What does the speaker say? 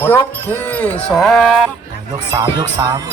ยกที่สอง ยกสามยกสาม